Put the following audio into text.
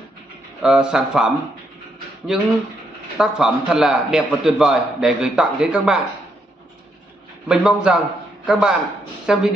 sản phẩm, những tác phẩm thật là đẹp và tuyệt vời để gửi tặng đến các bạn. Mình mong rằng các bạn xem video.